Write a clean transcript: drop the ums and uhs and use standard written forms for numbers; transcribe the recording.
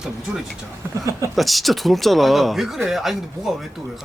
왜 저래 진짜. 나 진짜 돈 없잖아. 아니, 나 왜 그래? 아니 근데 뭐가 왜 또 왜?